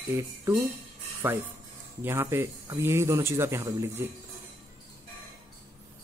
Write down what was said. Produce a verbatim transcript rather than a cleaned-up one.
eight two five. यहाँ पे अब यही दोनों चीज़ आप यहाँ पे भी लिख दीजिए।